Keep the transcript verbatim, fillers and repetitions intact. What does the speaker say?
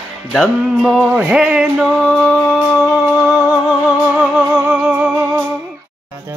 Dam mo he no.